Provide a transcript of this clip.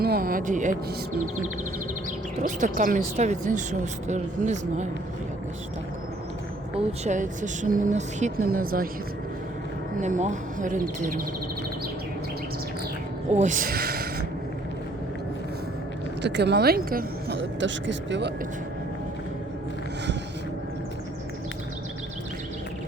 Ну, а дійсно, ну, просто камінь ставить з іншої сторони. Не знаю, якось так. Получається, що не на схід, не на захід. Нема орієнтиру. Ось. Таке маленьке, але пташки співають.